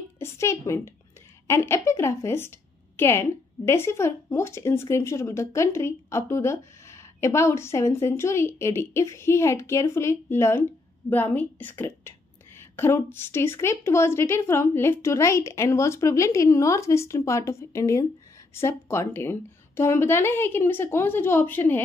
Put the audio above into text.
Statement. An epigraphist can decipher most inscription of the country up to the about 7th century AD if he had carefully learned Brahmi script. Kharosthi script was written from left to right and was prevalent in northwestern part of Indian subcontinent. तो हमें बताना है कि इनमें से कौन सा जो ऑप्शन है।